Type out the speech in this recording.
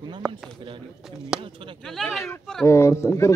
और शंकर।